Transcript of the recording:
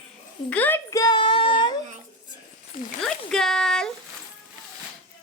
Good girl, good girl.